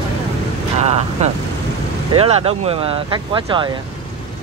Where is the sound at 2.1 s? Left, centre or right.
Centre.